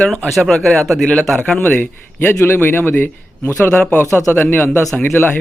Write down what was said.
अशा प्रकारे आता दिलेल्या तारखांमध्ये या जुलै महिन्यामध्ये मुसळधार पावसाचा त्यांनी अंदाज सांगितलेला आहे.